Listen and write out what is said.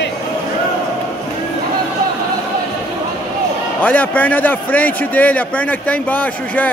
Olha a perna da frente dele, a perna que tá embaixo, Jé.